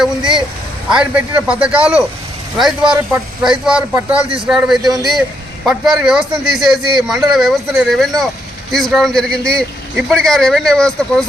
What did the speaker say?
ఉంది. ఆయన పెట్టిన పథకాలు రైతువారి పట్టాలు తీసుకురావడం అయితే ఉంది. పట్వారి వ్యవస్థను తీసేసి మండల వ్యవస్థని రెవెన్యూ తీసుకురావడం జరిగింది. ఇప్పటికీ ఆ రెవెన్యూ వ్యవస్థ.